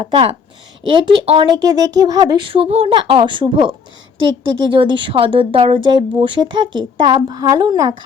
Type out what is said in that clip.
এটি অনেকে দেখে ভাবে শুভ না অশুভ। টিকটিকি যদি সদর দরজায় বসে থাকে তা ভালো না।